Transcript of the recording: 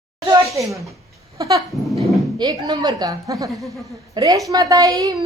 कसं वाटतंय मग? एक नंबर का रेश्माताई?